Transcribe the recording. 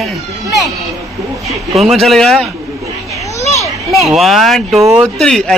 कौन कौन चलेगा? 1 2 3।